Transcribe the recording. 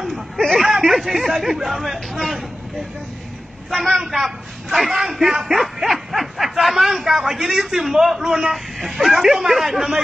Tsamayang ka kwa, tsamayang ka kwa, tsamayang ka kwa, ke le itseng mo lona. Customer.